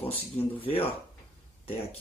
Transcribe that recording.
Conseguindo ver, ó, até aqui.